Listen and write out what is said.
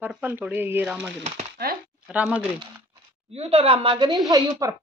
Purple थोड़ी है, ये रामा ग्रीन। हैं? रामा ग्रीन। You तो रामा ग्रीन है, यू